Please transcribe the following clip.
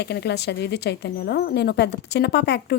Second class చదివేది చైతన్యలో. నేను చిన్న పాప యాక్టివ్.